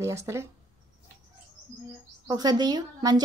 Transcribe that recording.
వస్తలే. ఒకసారి దియ్యు మంచి.